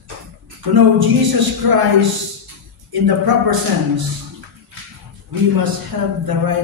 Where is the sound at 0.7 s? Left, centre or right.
Right.